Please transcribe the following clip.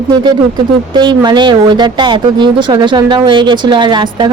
নিতে ঢুকতে ঢুকতেই মানে ওয়েদারটা এত যেহেতু সন্ধ্যা সন্ধ্যা হয়ে গেছিলো আর রাস্তা।